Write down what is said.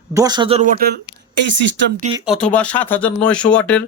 10,000 ওয়াটের এই সিস্টেমটি অথবা 7,900 ওয়াটের।